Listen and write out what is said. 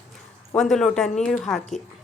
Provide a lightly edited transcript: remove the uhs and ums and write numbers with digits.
ಒಂದು ಲೋಟ ನೀರು ಹಾಕಿ.